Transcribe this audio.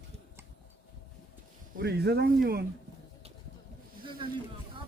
우리 이사장님은?